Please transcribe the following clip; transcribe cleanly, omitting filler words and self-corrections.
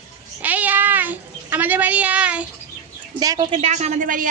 এই আয়, আমাদের বাড়ি আয়। দেখ ওকে ডাক, আমাদের বাড়ি।